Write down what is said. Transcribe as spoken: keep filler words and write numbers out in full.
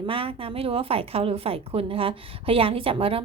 มากนะ ไม่รู้ว่าฝ่ายเขาหรือฝ่ายคุณนะคะ พยายามที่จะมาเริ่ม